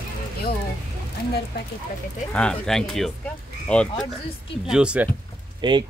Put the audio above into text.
यो अंदर packet packet है। हाँ, thank you. और जूस कितना? जूस है एक।